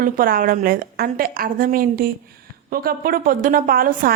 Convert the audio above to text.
పులుపు రావడం లేదు. అంటే అర్థం ఏంటి? ఒకప్పుడు పొద్దున పాలు,